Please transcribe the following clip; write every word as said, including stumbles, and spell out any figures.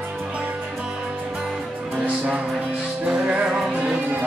Yes, I stand in